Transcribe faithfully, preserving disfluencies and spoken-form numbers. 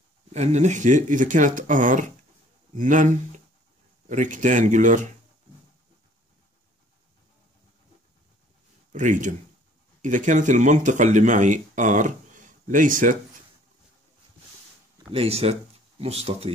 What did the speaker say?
لأن نحكي إذا كانت R non rectangular region، إذا كانت المنطقة اللي معي R ليست ليست مستطيل.